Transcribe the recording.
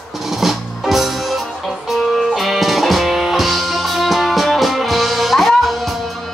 来喽！